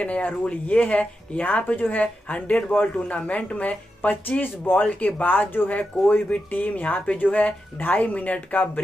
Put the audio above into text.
नया रूल ये है कि यहाँ पे जो है 100 बॉल टूर्नामेंट में 25 बॉल के बाद जो है कोई भी टीम यहाँ पे जो है 2.5 मिनट का।